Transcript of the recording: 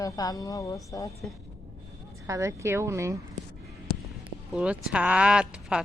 আমিও বসে আছি, ছাদে কেউ নেই, পুরো ছাদ ফাঁকা।